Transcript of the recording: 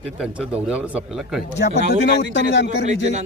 ते त्यांच्या दौऱ्यावरच आपल्याला कळेल. ज्या पद्धतीने उत्तम जानकर विजय.